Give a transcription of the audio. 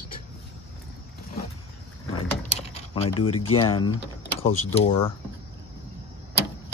When I do it again, close the door.